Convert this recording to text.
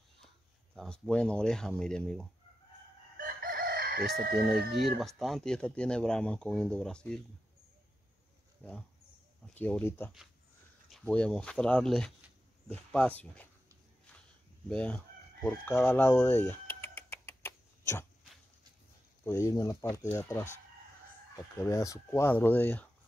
Buena oreja, mire, amigo. Esta tiene Gir bastante y esta tiene Brahman con Indo Brasil. Ya. Aquí ahorita voy a mostrarle despacio. Vean, por cada lado de ella. Voy a irme a la parte de atrás para que vea su cuadro de ella.